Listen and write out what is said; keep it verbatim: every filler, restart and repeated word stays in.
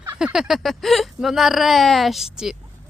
Ну нарешті.